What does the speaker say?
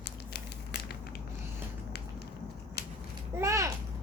แม่